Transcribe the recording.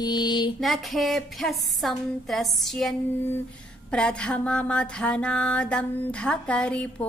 नखेभ्यः संत्रस्यन् प्रथममथनादन्धकरिपो।